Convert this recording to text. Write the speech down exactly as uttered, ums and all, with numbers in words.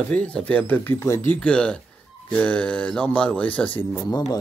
Fait, ça fait un peu plus pointu que, que normal. Vous voyez, ça c'est une maman.